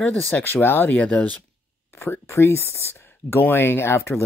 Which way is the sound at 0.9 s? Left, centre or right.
Left.